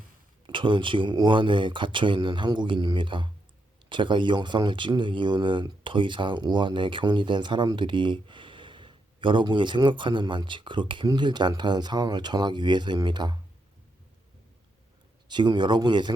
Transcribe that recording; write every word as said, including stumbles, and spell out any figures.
저는 지금 우한에 갇혀있는 한국인입니다. 제가 이 영상을 찍는 이유는 더 이상 우한에 격리된 사람들이 여러분이 생각하는 만치 그렇게 힘들지 않다는 상황을 전하기 위해서입니다. 지금 여러분이